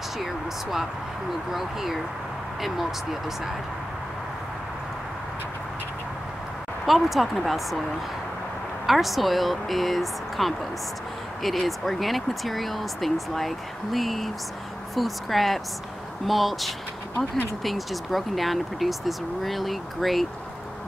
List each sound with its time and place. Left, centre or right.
0.2 s speech: centre
6.9 s speech: centre
8.8 s speech: centre